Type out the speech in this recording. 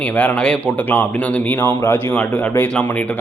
நீங்கள் வேறு நகையை போட்டுக்கலாம் அப்படின்னு வந்து மீனாவும் ராஜியும் அட்வைஸ்லாம் பண்ணிட்டு இருக்காங்க.